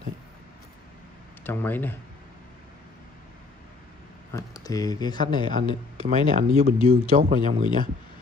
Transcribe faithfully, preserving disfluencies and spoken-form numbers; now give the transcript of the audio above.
Đấy. Trong máy này. Đấy, thì cái khách này anh, cái máy này anh ở dưới Bình Dương chốt rồi nha mọi người nha.